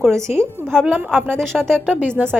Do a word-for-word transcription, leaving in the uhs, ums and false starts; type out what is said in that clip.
করেছি, ভাবলাম আপনাদের সাথে একটা বিজনেস।